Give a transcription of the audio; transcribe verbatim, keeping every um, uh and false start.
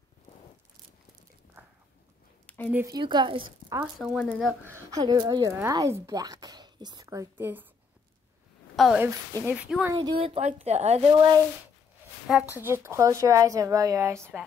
And if you guys also want to know how to roll your eyes back, it's like this. Oh, if and if you want to do it like the other way, you have to just close your eyes and roll your eyes back.